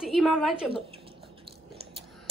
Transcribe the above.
To eat my Lunchable.